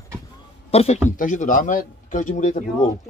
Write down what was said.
Perfektní, takže to dáme, každému dejte po dvou.